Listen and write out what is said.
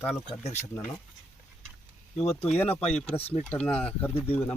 ತಾಲೂಕು ಅಧ್ಯಕ್ಷರು ನಾನು. ಇವತ್ತು ಏನಪ್ಪ ಈ ಪ್ರೆಸ್ ಮೀಟನ್ನು ಕರೆದಿದ್ದೀವಿ. ನಮ್ಮ.